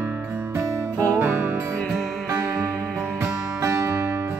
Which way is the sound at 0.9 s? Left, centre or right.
Right.